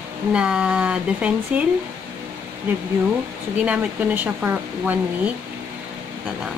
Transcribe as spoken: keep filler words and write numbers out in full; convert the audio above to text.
Na Defensil review. So, ginamit ko na siya for one week. Teka lang.